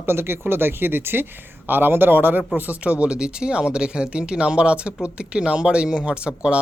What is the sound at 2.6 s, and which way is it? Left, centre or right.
Speech, right.